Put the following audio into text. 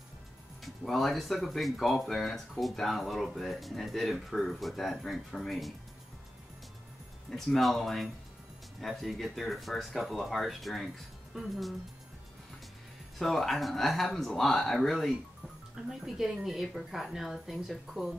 Well, I just took a big gulp there and it's cooled down a little bit, and it did improve with that drink for me. It's mellowing after you get through the first couple of harsh drinks. Mm-hmm. So I don't know, that happens a lot. I might be getting the apricot now that things have cooled